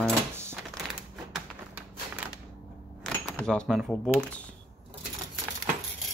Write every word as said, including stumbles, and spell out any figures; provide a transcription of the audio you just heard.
Exhaust manifold bolts.